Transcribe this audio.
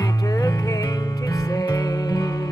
Santa came to say.